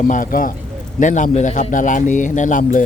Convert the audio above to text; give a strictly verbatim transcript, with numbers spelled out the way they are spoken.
มาก็แนะนำเลยนะครับนะร้านนี้แนะนำเลย